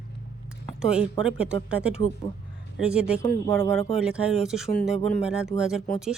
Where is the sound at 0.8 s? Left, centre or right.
Centre.